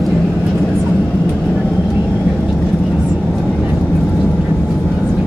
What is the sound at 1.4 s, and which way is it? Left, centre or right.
Vehicle, centre.